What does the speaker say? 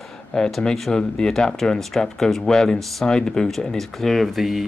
to make sure that the adapter and the strap goes well inside the boot and is clear of the